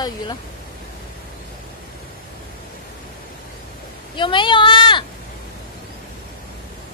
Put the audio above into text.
鱼了，有没有啊？